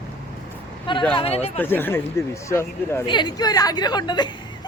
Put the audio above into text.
ഇതാണ് അവസ്ഥ. ഞാൻ എന്ത് വിശ്വാസത്തിലാണ്. എനിക്കൊരാഗ്രഹം ഉണ്ടത്.